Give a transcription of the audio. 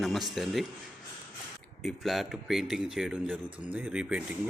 నమస్తే అండి. ఈ ఫ్లాట్ పెయింటింగ్ చేయడం జరుగుతుంది, రీపెయింటింగ్.